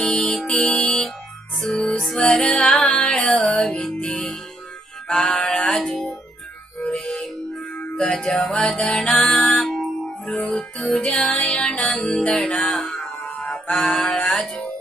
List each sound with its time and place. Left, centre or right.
0.0 s music: centre
7.0 s music: centre
8.3 s music: centre
10.1 s music: centre
13.8 s music: centre